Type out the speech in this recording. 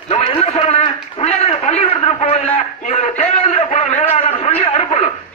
நம்ம என்ன சொல்லணும்? பிள்ளைகளுக்கு பள்ளிக்கூடத்துக்கு போகல, நீ ஒரு தேவேந்திர குல வேளாளர் சொல்லி அனுப்பணும்.